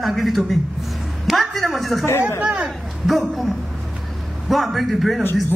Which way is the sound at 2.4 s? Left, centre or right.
Right.